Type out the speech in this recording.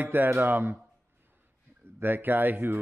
That guy who